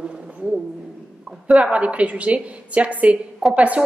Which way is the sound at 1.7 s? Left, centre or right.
Right.